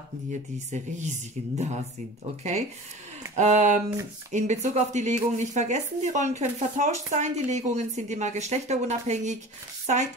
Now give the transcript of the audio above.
Hier diese riesigen da sind, okay? In Bezug auf die Legung nicht vergessen, die Rollen können vertauscht sein, die Legungen sind immer geschlechterunabhängig. Seid